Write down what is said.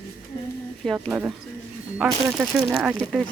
Fiyatları. Arkadaşlar, şöyle erkekler için.